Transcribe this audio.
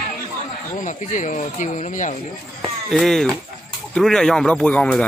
ဟိုမှာ ကိစ္စတော့ ပြေဝင်လို့မရဘူးလေ။ အေး သူတို့တွေရောင်း ဘယ်တော့ပွဲကောင်းမလဲ။